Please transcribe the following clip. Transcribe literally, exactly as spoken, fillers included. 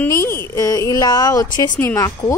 ఇలా వచ్చేసినాయి మాకు.